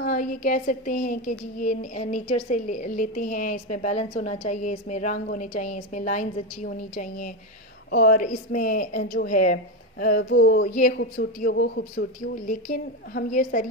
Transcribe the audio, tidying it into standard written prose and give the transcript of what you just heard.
ये कह सकते हैं कि जी ये नेचर से लेते हैं, इसमें बैलेंस होना चाहिए, इसमें रंग होने चाहिए, इसमें लाइंस अच्छी होनी चाहिए और इसमें जो है वो ये खूबसूरती हो, वो खूबसूरती हो, लेकिन हम ये सारी।